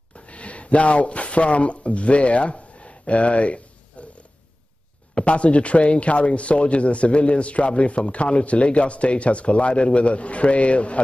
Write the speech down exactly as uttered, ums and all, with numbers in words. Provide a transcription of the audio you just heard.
Now, from there, uh, a passenger train carrying soldiers and civilians traveling from Kano to Lagos State has collided with a trail. A